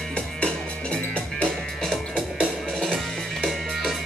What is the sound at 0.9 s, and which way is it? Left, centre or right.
Music, left.